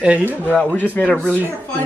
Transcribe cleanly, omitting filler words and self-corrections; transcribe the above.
And he did not. We just made a really